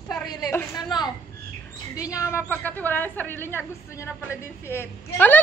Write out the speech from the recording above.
Sarili, tingnan mo. Hindi niya nga mapagkatiwala ang sarili niya. Gusto niya na pala din si Ed. Ala.